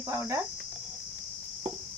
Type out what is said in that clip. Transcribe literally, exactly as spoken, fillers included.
Powder.